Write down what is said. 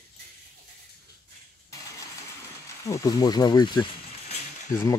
Вот тут можно выйти из